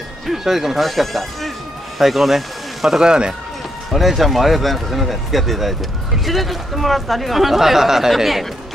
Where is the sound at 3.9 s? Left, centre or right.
Centre.